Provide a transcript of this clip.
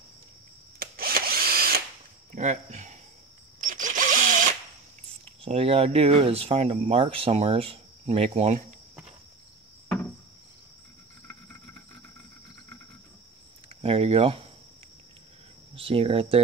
Alright. So all you gotta do is find a mark somewhere and make one. There you go. See it right there.